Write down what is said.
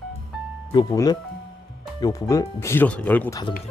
요 부분을 밀어서 열고 닫으면 돼요.